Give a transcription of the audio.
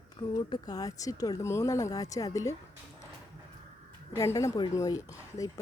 Fruit കാച്ചിട്ടുണ്ട്, മൂന്നെണ്ണം കാച്ച്, അതിൽ രണ്ടെണ്ണം പൊഴിഞ്ഞു പോയി. ഇതിപ്പോൾ.